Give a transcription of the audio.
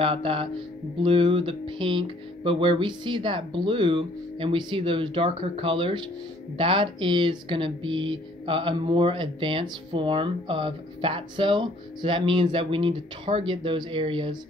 About that blue, the pink, but where we see that blue and we see those darker colors, that is going to be a more advanced form of fat cell. So that means that we need to target those areas.